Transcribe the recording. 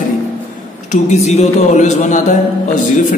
3, 2 की 0 तो ऑलवेज 1 आता है और 0 फिर।